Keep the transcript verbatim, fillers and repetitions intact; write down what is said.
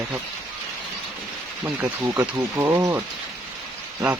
ครับ มันกระทูกระทูโพด รา